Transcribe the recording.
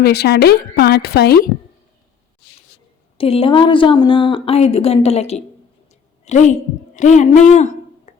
వేశాడే part 5. తెల్లవారుజామున 5 గంటలకి. రే రే అన్నయ్య!